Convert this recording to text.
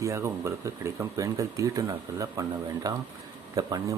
உங்களுக்கு கிடைக்கும். பெண்கள் தீட்டு நாட்களில் பண்ண வேண்டாம். இதை பண்ணி.